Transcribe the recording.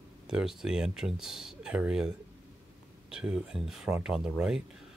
There's the entrance area to in front on the right.